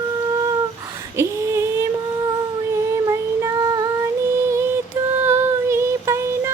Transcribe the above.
ఏమో ఏమైనా నీతో ఈ పైన.